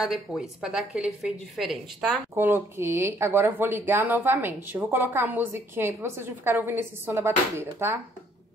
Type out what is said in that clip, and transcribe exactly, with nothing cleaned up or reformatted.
Depois, pra dar aquele efeito diferente, tá? Coloquei, agora eu vou ligar novamente. Eu vou colocar a musiquinha aí pra vocês não ficarem ouvindo esse som da batedeira, tá?